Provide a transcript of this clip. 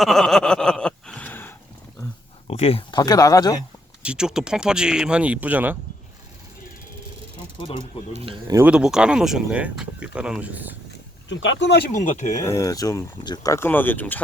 오케이, 밖에 나가죠. 네. 뒤쪽도 펑퍼짐하니 이쁘잖아. 그거 넓을 거 넓네. 여기도 뭐 깔아 놓으셨네. 덮개 깔아 놓으셨어. 좀 깔끔하신 분 같아. 예, 좀 이제 깔끔하게 좀.